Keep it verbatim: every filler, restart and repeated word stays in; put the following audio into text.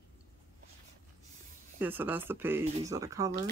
Yeah, so that's the page. These are the colors.